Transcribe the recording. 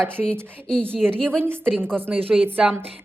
І її рівень стрімко знижується.